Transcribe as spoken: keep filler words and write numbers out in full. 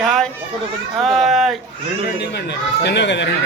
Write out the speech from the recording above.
Hi hi. రెండు రెండు ఇవ్వమన్నారు. తిన్నావు కదా రెండు.